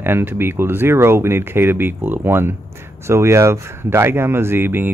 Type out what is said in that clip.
N to be equal to 0, we need k to be equal to 1. So we have digamma z being